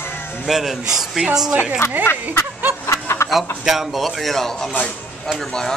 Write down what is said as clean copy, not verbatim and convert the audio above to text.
Mennen Speed Stick. Look at me. Up, down below, you know, I'm like under my arm.